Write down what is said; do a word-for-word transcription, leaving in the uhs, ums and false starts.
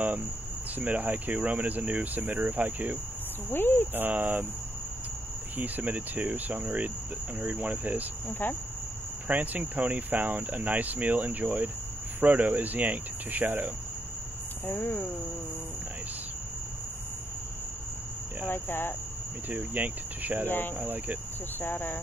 Um, submit a haiku. Roman is a new submitter of haiku. Sweet. Um, he submitted two, so I'm gonna read. I'm gonna read one of his. Okay. Prancing pony found, a nice meal enjoyed. Frodo is yanked to shadow. Ooh. Nice. Yeah. I like that. Me too. Yanked to shadow. Yanked I like it. To shadow.